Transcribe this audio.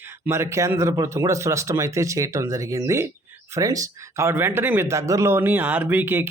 మరి కేంద్ర ప్రభుత్వం కూడా స్పష్టమైతే చేయటం జరిగింది ఫ్రెండ్స్. కాబట్టి వెంటనే మీ దగ్గరలోని ఆర్బీకే.